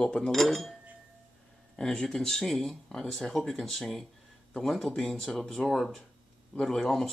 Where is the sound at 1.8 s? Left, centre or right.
Centre.